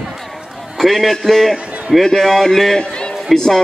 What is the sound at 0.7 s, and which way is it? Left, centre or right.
A man's voice, centre.